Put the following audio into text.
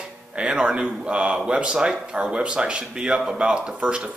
and our new website. Our website should be up about the 1st of